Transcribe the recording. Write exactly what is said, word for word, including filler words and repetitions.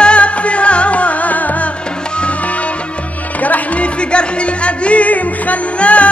في هواه، جرحني في جرحي القديم خلاه.